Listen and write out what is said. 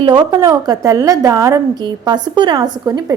లోపల ఒక తెల్ల దారంకి పసుపు రాసుకొని.